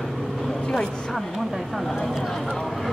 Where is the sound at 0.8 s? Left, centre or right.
Left.